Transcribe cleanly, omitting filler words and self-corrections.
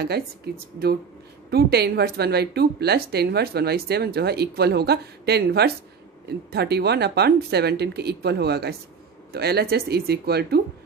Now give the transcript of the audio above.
Guys कि जो 2 tan inverse 1/2 plus tan inverse 1/7 जो है इक्वल होगा tan inverse 31/17 के इक्वल होगा गाइस। तो LHS is equal to।